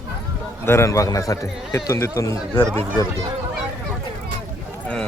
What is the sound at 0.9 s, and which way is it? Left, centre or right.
Speech, left.